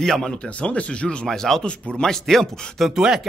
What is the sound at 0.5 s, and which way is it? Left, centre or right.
Speech, left.